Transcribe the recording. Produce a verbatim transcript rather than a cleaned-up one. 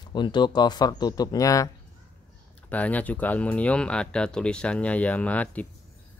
Untuk cover tutupnya bahannya juga aluminium, ada tulisannya Yamaha di.